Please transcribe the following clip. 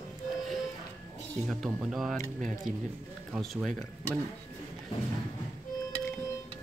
กินข้าวต้มอ่อนๆ แม่กินข้าวสวยก็มัน